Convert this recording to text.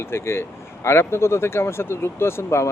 থেকে। আর আপনি কোথা থেকে আমার সাথে যুক্ত আছেন বা আমার